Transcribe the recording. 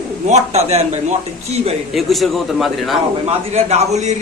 নটটা দেন ভাই, নটটা কি ভাই? 21-এর কবুতর মাদিরা না? হ্যাঁ ভাই, মাদিরা ডাবল।